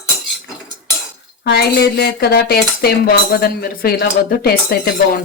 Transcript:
Oil లేదు లేదు కదా, టేస్ట్ ఏం బాగోదని మీరు ఫీల్ అవ్వద్దు, టేస్ట్ అయితే బాగుంటుంది.